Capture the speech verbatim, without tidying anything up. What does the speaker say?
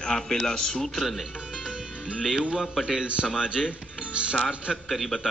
આપેલા સૂત્રને લેઉવા પટેલ સમાજે સાર્થક કરી બતાવ્યું.